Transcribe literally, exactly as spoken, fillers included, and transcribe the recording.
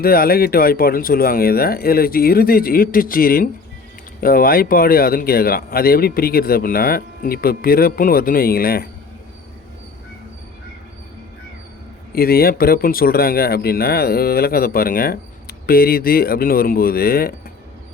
வந்து அழகிட்டு வாய்ப்பாடுன்னு சொல்லுவாங்க இதை. இதில் இறுதி ஈட்டுச்சீரின் வாய்ப்பாடு யாதுன்னு கேட்குறான். அதை எப்படி பிரிக்கிறது அப்படின்னா, இப்போ பிறப்புன்னு வருதுன்னு வைங்களேன். இது ஏன் பிறப்புன்னு சொல்கிறாங்க அப்படின்னா விளக்கத்தை பாருங்கள். பெரிது அப்படின்னு வரும்போது.